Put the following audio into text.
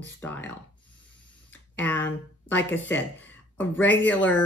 Style. And like I said, a regular